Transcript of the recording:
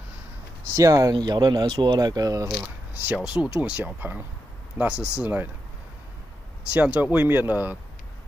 像有的人说那个小树种小棚，那是室内的。像这外面的。